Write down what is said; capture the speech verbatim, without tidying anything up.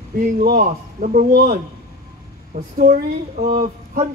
Being lost. Number one, a story of hundreds.